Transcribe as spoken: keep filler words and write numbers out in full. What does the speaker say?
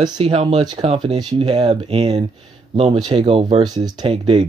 Let's see how much confidence you have in Lomachenko versus Tank Davis.